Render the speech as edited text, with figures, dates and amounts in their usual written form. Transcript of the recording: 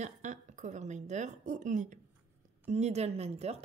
Un cover minder ou needle minder.